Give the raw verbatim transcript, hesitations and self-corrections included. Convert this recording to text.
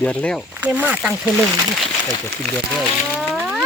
เดือนแล้ว เนี่ยมาตั้งเทเลยอยู่ ใกล้จะสิ้นเดือนแล้ว